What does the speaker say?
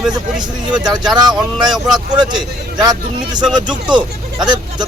প্রতিশ্রুতি হিসেবে যারা অন্যায় অপরাধ করেছে, যারা দুর্নীতির সঙ্গে যুক্ত, তাদের।